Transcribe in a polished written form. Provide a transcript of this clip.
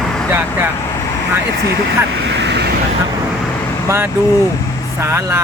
อยากจะพา FC ทุกท่าน นะครับ มาดูศาลา